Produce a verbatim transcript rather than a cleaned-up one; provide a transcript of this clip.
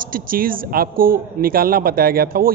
चीज़ आपको निकालना बताया गया था वो।